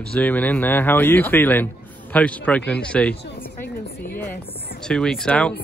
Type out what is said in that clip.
Zooming in there. How are you feeling post-pregnancy? Post-pregnancy, yes. 2 weeks out.